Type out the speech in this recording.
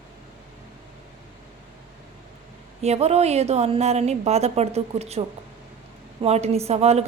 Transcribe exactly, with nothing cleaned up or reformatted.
ఎవరో ఏదో అన్నారని బాధపడుతూ కూర్చోకు. వాటిని సవాలుగా.